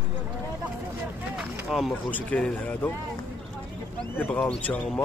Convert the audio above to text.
هما خوتي كاينين هادو اللي بغاهم حتى هما.